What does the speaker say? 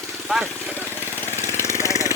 ไป